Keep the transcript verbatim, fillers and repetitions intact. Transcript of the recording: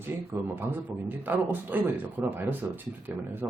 그 뭐 방수복인지 따로 옷을 또 입어야 되죠. 코로나 바이러스 침투 때문에. 그래서.